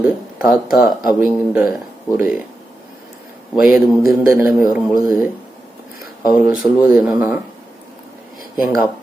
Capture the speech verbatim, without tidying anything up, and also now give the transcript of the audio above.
தாத்தா அப்படிங்கின்ற ஒரு வயது முதிர்ந்த நிலைமை வரும்பொழுது அவர்கள் சொல்வது என்னென்னா, எங்கள்.